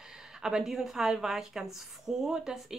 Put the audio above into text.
Aber in diesem Fall war ich ganz froh, dass ich